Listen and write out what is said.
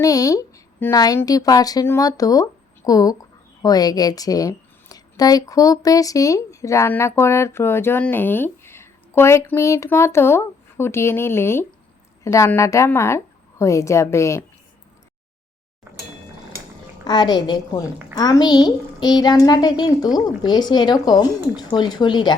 নেই 90% মতো কুক হয়ে গেছে, তাই খুব বেশি রান্না করার প্রয়োজন নেই। কয়েক মিনিট মতো ফুটিয়ে নিলেই রান্নাটা আমার হয়ে যাবে। আরে দেখুন, আমি এই রান্নাটা কিন্তু বেশ এরকম ঝোলঝোলি।